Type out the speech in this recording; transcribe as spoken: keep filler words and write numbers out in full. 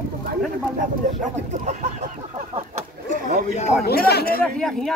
और निरख निरख यखियां।